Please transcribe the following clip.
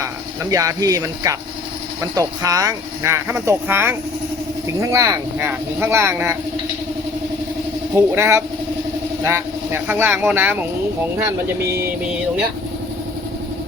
น้ำยาที่มันกัด มันตกค้างนะถ้ามันตกค้าง ถึงข้างล่างนะถึงข้างล่างนะฮะ ผุนะครับ นะเนี่ยข้างล่างหม้อน้ำของท่านมันจะมีตรงเนี้ย